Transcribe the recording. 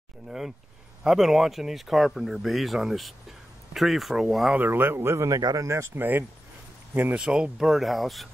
Afternoon. I've been watching these carpenter bees on this tree for a while. They're living, they got a nest made in this old birdhouse.